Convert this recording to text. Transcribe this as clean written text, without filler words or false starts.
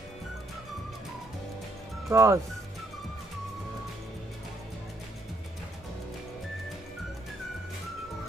Cross.